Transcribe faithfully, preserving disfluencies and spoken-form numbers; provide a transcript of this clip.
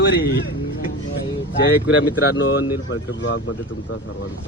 जय एकविरा मित्रांनो, नील फडके ब्लॉग मध्ये तुमचं सर्वांचं.